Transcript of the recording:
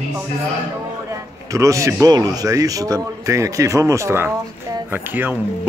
Pão de cenoura. Trouxe bolos, é isso? Bolos, tem aqui, vamos mostrar. Tortas. Aqui é um